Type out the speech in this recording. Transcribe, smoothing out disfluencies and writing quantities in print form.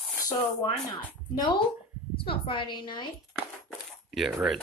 So why not? No, it's not Friday night. Yeah, right.